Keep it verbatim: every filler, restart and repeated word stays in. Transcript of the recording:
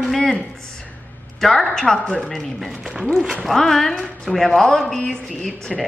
Mints. Dark chocolate mini mints. Ooh, fun. So we have all of these to eat today.